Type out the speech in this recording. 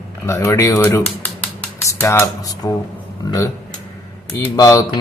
ഇവിടെ ഒരു star screw ഉണ്ട്. ഈ ഭാഗത്തും.